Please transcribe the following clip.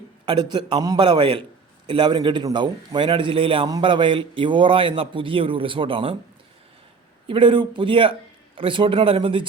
അടുത്ത് അമ്പലവയൽ എല്ലാവരും കേട്ടിട്ടുണ്ടാവും. വയനാട് ജില്ലയിലെ അമ്പലവയൽ ഇവോറ എന്ന പുതിയ ഒരു റിസോർട്ടാണ്. ഇവിടെ ഒരു പുതിയ റിസോർട്ടിനോടനുബന്ധിച്ച്.